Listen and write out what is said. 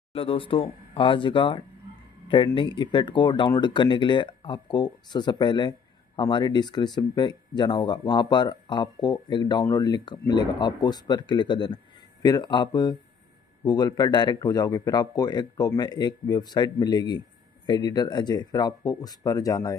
Hello दोस्तों, आज का ट्रेंडिंग इफेक्ट को डाउनलोड करने के लिए आपको सबसे पहले हमारे डिस्क्रिप्शन पे जाना होगा। वहाँ पर आपको एक डाउनलोड लिंक मिलेगा, आपको उस पर क्लिक कर देना। फिर आप गूगल पर डायरेक्ट हो जाओगे। फिर आपको एक टॉप में एक वेबसाइट मिलेगी एडिटर अजय, फिर आपको उस पर जाना है।